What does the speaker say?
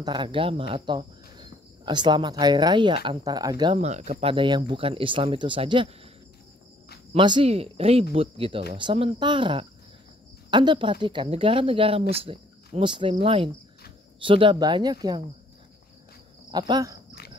Antar agama atau selamat hari raya antar agama kepada yang bukan Islam itu saja masih ribut gitu loh. Sementara Anda perhatikan negara-negara Muslim lain sudah banyak yang apa?